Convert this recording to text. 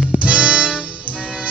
(no speech)